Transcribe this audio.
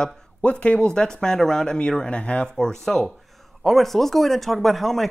With cables that span around 1.5 meters or so. Alright, so let's go ahead and talk about how my